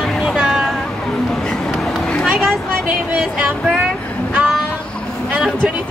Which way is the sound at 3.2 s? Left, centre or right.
Centre.